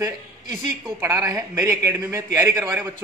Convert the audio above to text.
इसी को पढ़ा रहे हैं, मेरी एकेडमी में तैयारी करवा रहे हैं बच्चों।